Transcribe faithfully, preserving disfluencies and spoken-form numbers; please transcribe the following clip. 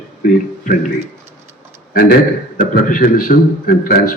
Feel friendly. And yet, the professionalism and transparency.